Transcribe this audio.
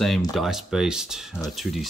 Same dice-based 2D